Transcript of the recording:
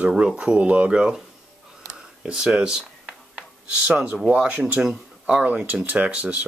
A real cool logo. It says Sons of Washington, Arlington, Texas.